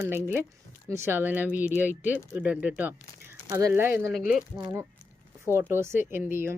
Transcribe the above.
ഉണ്ടെങ്കിൽ ഇൻഷാ അല്ലാ ഞാൻ വീഡിയോ ആയിട്ട് ഇടുന്നുണ്ട് കേട്ടോ. അതല്ല എന്നുണ്ടെങ്കിൽ ഞാൻ ഫോട്ടോസ് എന്ത് ചെയ്യും.